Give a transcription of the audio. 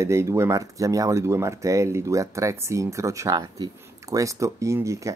Dei due, chiamiamoli due martelli, due attrezzi incrociati. Questo indica